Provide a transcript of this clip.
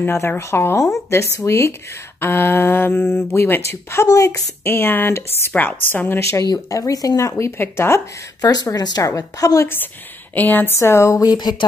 Another haul this week. We went to Publix and Sprouts. So I'm going to show you everything that we picked up. First, we're going to start with Publix. And so we picked up